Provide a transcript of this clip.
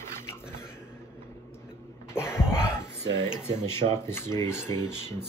It's in the shock the series stage, and